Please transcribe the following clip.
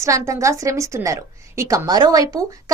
శ్రాంతంగా శ్రమిస్తున్నారు. ఇక మరోవైపు.